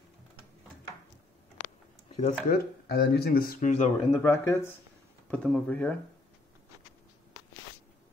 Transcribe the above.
Okay, that's good. And then using the screws that were in the brackets, put them over here.